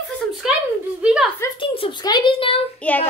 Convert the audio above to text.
For subscribing, because we got 15 subscribers now. Yeah.